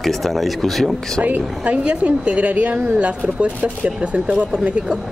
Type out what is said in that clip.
Que están a discusión. Que son... Ahí ya se integrarían las propuestas que presentó Va por México.